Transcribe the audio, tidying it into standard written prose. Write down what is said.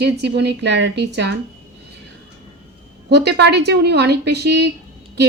জীবনে ক্ল্যারিটি চান। হতে পারে যে উনি অনেক বেশি।